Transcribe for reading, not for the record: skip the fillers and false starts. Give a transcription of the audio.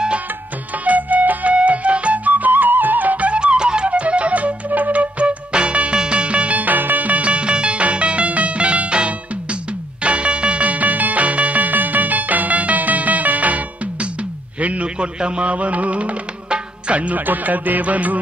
ಹೆಣ್ಣು ಕೊಟ್ಟ ಮಾವನು, ಕಣ್ಣು ಕೊಟ್ಟ ದೇವನು.